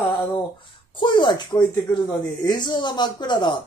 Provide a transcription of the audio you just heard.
声は聞こえてくるのに映像が真っ暗だ。